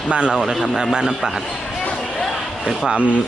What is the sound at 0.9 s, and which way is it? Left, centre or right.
Speech, centre.